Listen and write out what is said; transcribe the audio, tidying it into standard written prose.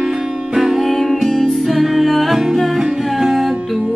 Ay minsan lang na.